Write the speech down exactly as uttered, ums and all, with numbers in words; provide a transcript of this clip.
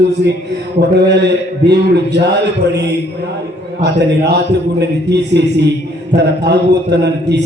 చూసి ఒకవేళ దేవుడు జాలిపడి అతని రాతి గుండెని తీసేసి, తన తాగుబోతనాన్ని తీసి.